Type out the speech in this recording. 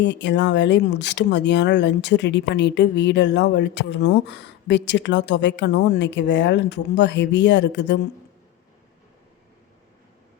எல்லா வேலையும் முடிச்சுட்டு மதியானம் லஞ்சும் ரெடி பண்ணிவிட்டு வீடெல்லாம் வழிச்சு விடணும், பெட்ஷீட்லாம் துவைக்கணும். இன்றைக்கி வேலை ரொம்ப ஹெவியாக இருக்குது.